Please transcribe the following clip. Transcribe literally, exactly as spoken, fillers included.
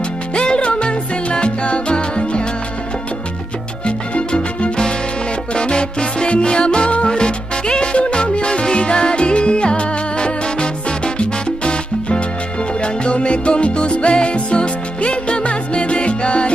Del romance en la cabaña. Me prometiste, mi amor, que tú no me olvidarías, jurándome con tus besos que jamás me dejarías.